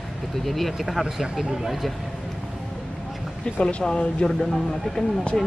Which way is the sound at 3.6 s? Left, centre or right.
Centre.